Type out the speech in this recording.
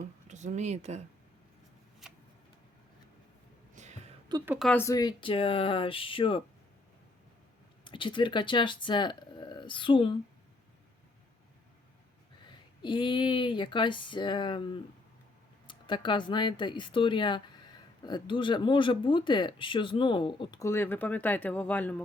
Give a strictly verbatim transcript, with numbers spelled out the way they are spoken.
Розумієте? Тут показують, е, що четвірка чаш — це е, сум і якась е, така, знаєте, історія е, дуже може бути, що знову, от коли ви пам'ятаєте, в овальному